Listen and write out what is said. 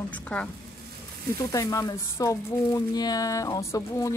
I tutaj mamy sowunię, o sowunię.